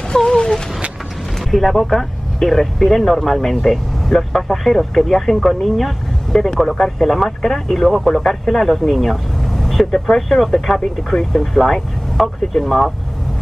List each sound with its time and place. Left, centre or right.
0.1 s speech: left
1.5 s speech: centre
9.4 s vehicle: centre
9.8 s speech: left
10.1 s speech: centre